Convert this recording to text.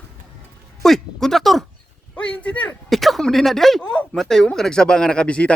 Uy, kontraktor. Uy, engineer. Ikaw man din na di ay. Oo. Matay mo ka nagsaba nga nakabisita.